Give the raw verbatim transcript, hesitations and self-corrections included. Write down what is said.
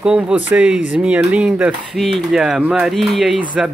Com vocês, minha linda filha Maria Isabel.